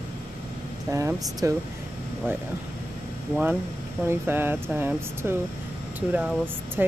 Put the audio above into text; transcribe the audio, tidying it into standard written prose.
Times 2. Wait, 125 times 2, $2.